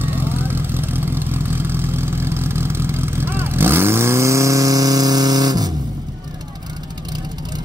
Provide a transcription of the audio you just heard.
(no speech)